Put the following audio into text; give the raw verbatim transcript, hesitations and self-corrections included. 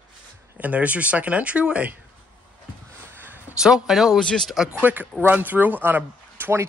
And there's your second entryway. So I know it was just a quick run through on a twenty.